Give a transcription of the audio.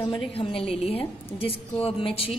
Turmeric हमने ले ली है, जिसको अब मैं छील।